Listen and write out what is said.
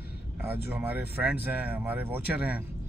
जो हमारे फ्रेंड्स हैं, हमारे वॉचर हैं।